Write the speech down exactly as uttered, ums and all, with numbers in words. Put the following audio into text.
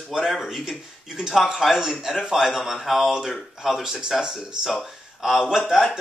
Whatever. You can you can talk highly and edify them on how their how their success is. So uh, what that